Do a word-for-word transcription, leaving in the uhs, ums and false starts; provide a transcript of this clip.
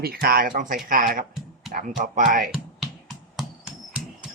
พริกข่าก็ต้องใส่ข่าครับตำต่อไป